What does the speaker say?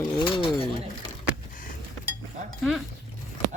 เอ้ย